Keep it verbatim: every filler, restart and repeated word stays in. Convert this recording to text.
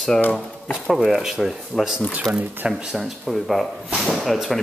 So it's probably actually less than twenty, ten percent, it's probably about uh, twenty.